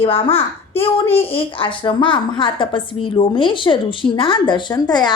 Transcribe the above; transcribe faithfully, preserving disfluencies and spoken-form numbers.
એવામાં તેઓને એક આશ્રમમાં મહાતપસ્વી લોમેશ ઋષિના દર્શન થયા.